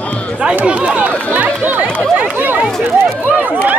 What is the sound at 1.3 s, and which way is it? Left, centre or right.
Speech, right.